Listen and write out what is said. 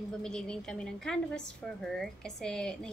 Bumili din kami ng canvas for her kasi.